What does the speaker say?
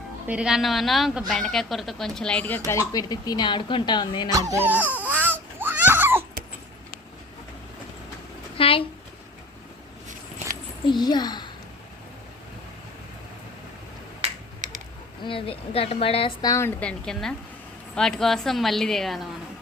పెరుగన్నం అన్న ఇంకా బెండకాయ కూరతో కొంచెం లైట్గా కలిపి పెడితే తిని ఆడుకుంటా ఉంది నా జోరు. హాయ్. అయ్యా, అది గట్టబడేస్తూ ఉంటుందండి కింద. వాటి కోసం మళ్ళీ దిగాలి మనం.